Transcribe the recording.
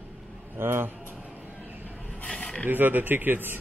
These are the tickets.